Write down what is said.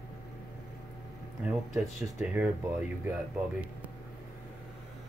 I hope that's just a hairball you got, Bubby.